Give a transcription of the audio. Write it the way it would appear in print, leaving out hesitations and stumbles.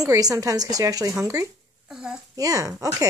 Hungry sometimes because you're actually hungry? Uh-huh. Yeah, okay.